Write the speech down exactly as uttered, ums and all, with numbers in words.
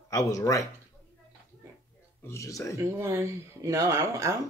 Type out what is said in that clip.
I was right. That's what you say. One. No, I won't. I don't.